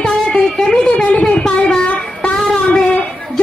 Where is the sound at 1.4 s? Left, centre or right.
Centre.